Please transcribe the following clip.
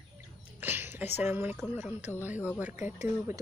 Assalamualaikum warahmatullahi wabarakatuh.